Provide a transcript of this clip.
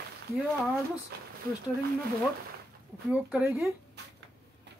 ये आर्म्स ट्विस्टरिंग में बहुत उपयोग करेगी।